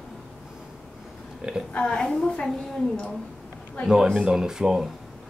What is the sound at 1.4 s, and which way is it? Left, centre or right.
Speech, right.